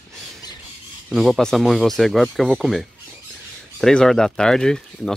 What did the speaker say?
Eu não vou passar a mão em você agora porque eu vou comer. 3 horas da tarde e nós